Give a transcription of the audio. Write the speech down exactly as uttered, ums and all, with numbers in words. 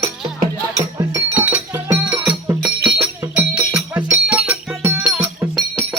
பசித்த மக்களா புசித்துக்.